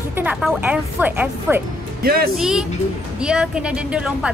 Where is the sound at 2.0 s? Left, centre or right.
Right.